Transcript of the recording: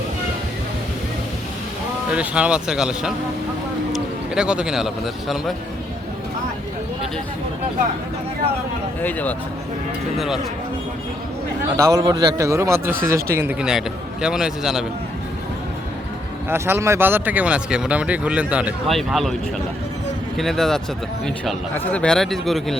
এটা ষাঁড় বাচ্চার কালেকশন। এটা কত কিনে হলো আপনাদের সালাম ভাই? এই যে বাচ্চা, সুন্দর বাচ্চা, আর ডাবল বডির একটা গরু, মাত্র 66 কিন্তু কিনে। এটা কেমন হয়েছে জানাবেন। আর সালাম ভাই, বাজারটা কেমন আজকে? মোটামুটি ঘুরলেন তো হাটে? ভাই ভালো ইনশাল্লাহ। কিনে দেওয়া যাচ্ছে তো? ইনশাল্লাহ। আজকে তো ভ্যারাইটিস গরু কিনলেন।